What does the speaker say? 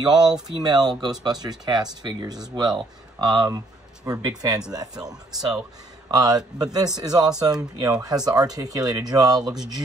The all-female Ghostbusters cast figures as well. We're big fans of that film. So, but this is awesome. You know, has the articulated jaw, looks